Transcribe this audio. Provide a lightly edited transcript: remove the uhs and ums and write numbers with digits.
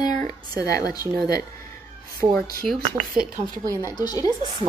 There, so that lets you know that 4 cubes will fit comfortably in that dish. It is a small.